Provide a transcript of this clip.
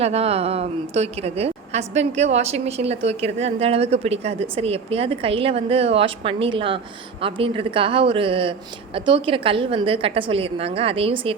தான் துவைக்கிறது. ஹஸ்பண்ட்க்கு வாஷிங் மிஷினில் துவைக்கிறது அந்த அளவுக்கு பிடிக்காது. சரி, எப்படியாவது கையில் வந்து வாஷ் பண்ணிடலாம் அப்படின்றதுக்காக ஒரு துவைக்கிற கல் வந்து கட்ட சொல்லியிருந்தாங்க. அதையும் சேர்த்து.